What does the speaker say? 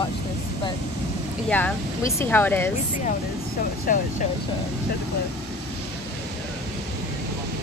Watch this, but yeah, we see how it is. We see how it is. Show it, show it, show it, show it. Show the clip.